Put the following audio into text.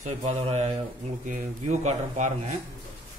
So இப்போ அதோட உங்களுக்கு வியூ காட்டுறேன் பாருங்கள்.